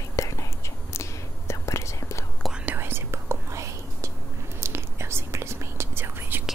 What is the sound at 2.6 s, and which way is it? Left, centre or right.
Whispering, right.